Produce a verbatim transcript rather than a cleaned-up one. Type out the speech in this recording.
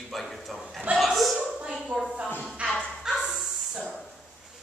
You bite your thumb at us. But do you bite your thumb at us, sir?